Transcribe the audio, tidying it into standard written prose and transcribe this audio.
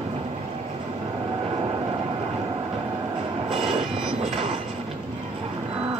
(no speech)